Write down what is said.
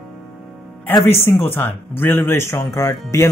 Every single time. Really, really strong card. Be on